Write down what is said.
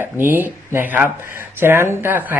บนี้นะครับ ฉะนั้นถ้าใคร